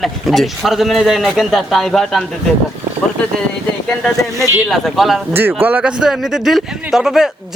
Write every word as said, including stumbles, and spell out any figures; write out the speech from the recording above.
জি। সরজমিনে যায় না, এখানটা টান এইভাবে টানতে দিতে গরুতে যে- এই যে এখানটাতে এমনি ঢিল আছে গলার। জি, গলার কাছে তো এমনিতে ঢিল, তারপরে।